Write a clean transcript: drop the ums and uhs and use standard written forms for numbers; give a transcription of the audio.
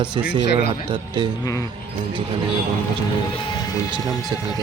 শেষে এবার হাঁটতে হাঁটতে যেখানে বনভোজনের বলছিলাম সেখানে।